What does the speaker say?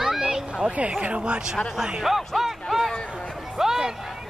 Okay, I gotta watch him play.